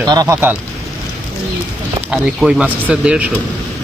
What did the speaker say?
তারা ফাকাল। আর এই কই মাছ আছে 150।